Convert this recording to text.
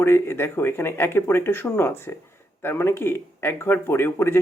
পরে দেখো এখানে একের পর একটা শূন্য আছে, তার মানে কি এক ঘর পরে উপরে যে